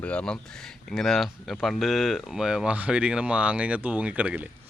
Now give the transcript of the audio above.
കാരണം ഇങ്ങനെ പണ്ട് മാവേലി ഇങ്ങനെ മാങ്ങ ഇങ്ങനെ തൂങ്ങിക്കിടക്കില്ലേ.